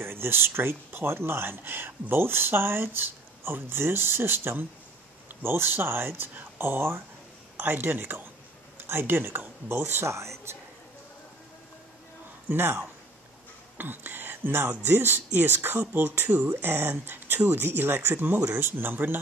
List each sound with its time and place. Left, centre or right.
0.0 s speech: right
10.0 s speech: right
12.4 s speech: right